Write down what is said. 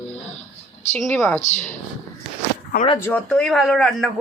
চিংড়ি মাছ। আমরা যতই ভালো রান্না।